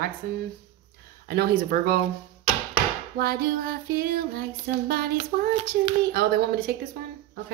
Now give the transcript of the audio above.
Jackson. I know he's a Virgo. Why do I feel like somebody's watching me? Oh, they want me to take this one? Okay.